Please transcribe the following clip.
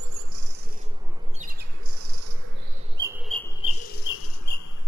(no speech)